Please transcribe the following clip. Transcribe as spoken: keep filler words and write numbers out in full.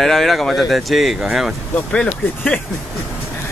Mirá, mirá cómo está este chico. Mirá cómo está. Los pelos que tiene.